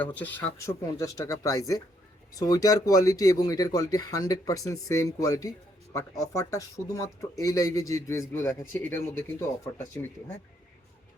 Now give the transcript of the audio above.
হচ্ছে 750 টাকা প্রাইসে। সো ওইটার কোয়ালিটি এবং এটার quality 100% same quality, but অফারটা শুধুমাত্র এই লাইভে যে ড্রেসগুলো দেখাচ্ছি এটার মধ্যে কিন্তু অফারটা সীমিত, হ্যাঁ।